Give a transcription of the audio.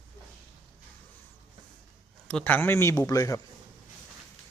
ตัวถังไม่มีบุบเลยครับ